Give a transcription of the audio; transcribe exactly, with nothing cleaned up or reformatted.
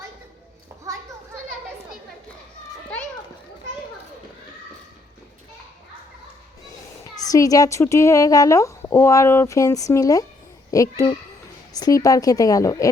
সৃজা ছুটি হয়ে গেল, ও আর ওর ফ্রেন্ডস মিলে একটু স্লিপার খেতে গেল।